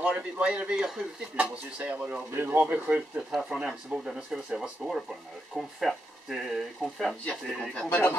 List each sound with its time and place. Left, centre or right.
0.0 s speech: centre
2.3 s speech: right; by 7.2 s centre
7.9 s speech: left